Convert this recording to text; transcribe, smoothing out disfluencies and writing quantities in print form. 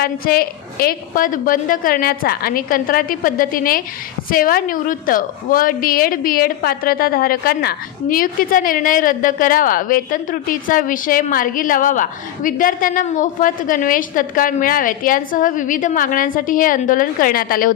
एक पद बंद करण्याचा आणि कंत्राटी पद्धतीने सेवानिवृत्त व D.Ed B.Ed पात्रताधारकांना नियुक्तीचा निर्णय रद्द करावा, वेतन त्रुटीचा विषय मार्गी लावावा, विद्यार्थ्यांना मोफत गणवेश तत्काळ मिळावेत यांसह विविध मागण्यांसाठी हे आंदोलन करण्यात आले होते.